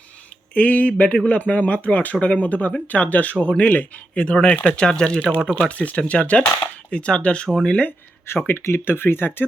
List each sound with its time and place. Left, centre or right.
0.5 s speech: left
7.4 s speech: centre
7.7 s speech: left
8.4 s speech: left